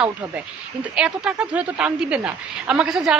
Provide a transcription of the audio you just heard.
Out হবে, কিন্তু এত টাকা ধরে তো টান দিবে না। আমার কাছে যারা।